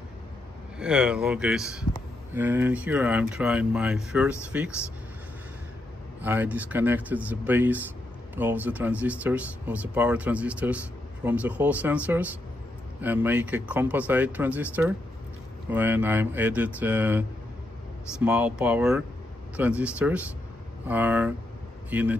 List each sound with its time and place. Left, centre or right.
0.7 s speech: centre
6.2 s speech: centre
18.2 s speech: centre